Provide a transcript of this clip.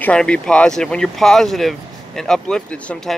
Trying to be positive. When you're positive and uplifted, sometimes.